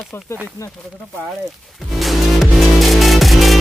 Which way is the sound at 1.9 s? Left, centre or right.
Centre.